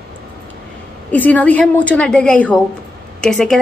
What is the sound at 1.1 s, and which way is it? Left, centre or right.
A woman's voice, centre.